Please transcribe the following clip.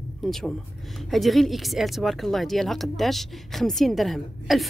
نتوما هذه غير ال XL تبارك الله ديالها قداش؟ 50 درهم، 1000.